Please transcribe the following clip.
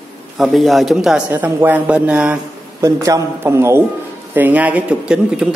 Và bây giờ chúng ta sẽ tham quan bên trong phòng ngủ. Thì ngay cái trục chính của chúng.